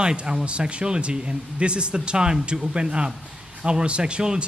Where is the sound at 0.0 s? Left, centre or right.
Right.